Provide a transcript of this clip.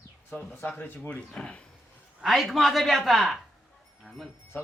साखरेची गोळी. ऐक माझं बी आता. हा, म्हण.